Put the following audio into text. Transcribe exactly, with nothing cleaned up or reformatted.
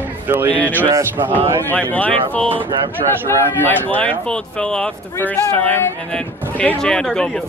Don't leave any trash behind. My blindfold, grab trash around you. My blindfold fell off the first time, and then K J had to go.